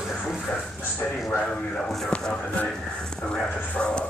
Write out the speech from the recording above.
If we've got a steady rattling of that window throughout the night, then we have to throw out.